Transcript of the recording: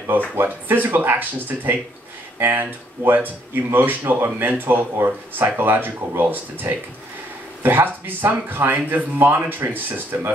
Both what physical actions to take and what emotional or mental or psychological roles to take. There has to be some kind of monitoring system.